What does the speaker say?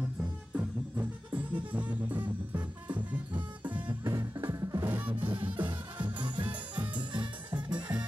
(no speech)